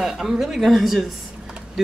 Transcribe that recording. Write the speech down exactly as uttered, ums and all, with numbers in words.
I'm really gonna just do.